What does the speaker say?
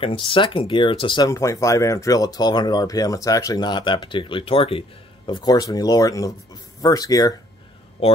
In second gear, it's a 7.5 amp drill at 1200 RPM. It's actually not that particularly torquey. Of course, when you lower it in the first gear or